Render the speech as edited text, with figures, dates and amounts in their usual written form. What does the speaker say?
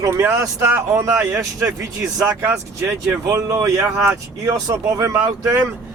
Miasta ona jeszcze widzi zakaz, gdzie nie wolno jechać i osobowym autem,